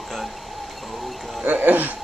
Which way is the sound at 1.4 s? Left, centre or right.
Right.